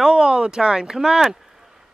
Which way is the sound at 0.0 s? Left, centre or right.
Centre.